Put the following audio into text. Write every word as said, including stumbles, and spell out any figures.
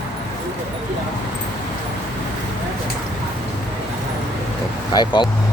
ขายของ